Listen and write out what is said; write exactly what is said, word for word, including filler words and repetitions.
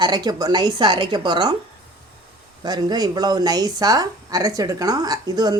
அரைக்க போ நைஸாக அரைக்க போகிறோம். பாருங்கள், இவ்வளோ நைஸாக அரைச்செடுக்கணும். இது வந்து.